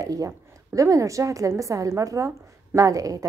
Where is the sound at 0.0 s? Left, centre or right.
Right.